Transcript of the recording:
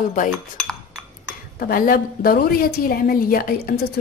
البيض. طبعا لا ضروري هذه العملية، أي أن.